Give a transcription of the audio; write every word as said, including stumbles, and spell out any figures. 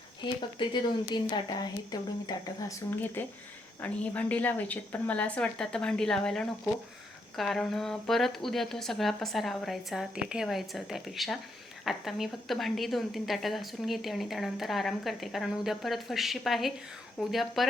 हे फक्त इथे दोन तीन ताटं आहेत, तेवढे मी ताटं घासून घेते आणि हे भांडी लावायची आहेत, पण मला असं वाटतं आता भांडी लावायला नको, कारण परत उद्या तो सगळा पसारा आवरायचा, ते ठेवायचं, त्यापेक्षा आत्ता मी फक्त भांडी दोन तीन ताटं घासून घेते आणि त्यानंतर आराम करते, कारण उद्या परत फर्स्ट शिप आहे, उद्या परत.